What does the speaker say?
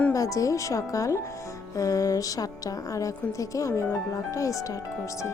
বাজে সকাল 7টা, আর এখন থেকে আমি আমার ব্লগটা স্টার্ট করছি।